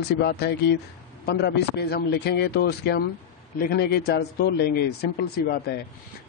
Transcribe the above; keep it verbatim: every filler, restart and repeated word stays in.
सी बात है कि पंद्रह बीस पेज हम लिखेंगे तो उसके हम लिखने के चार्ज तो लेंगे, सिंपल सी बात है।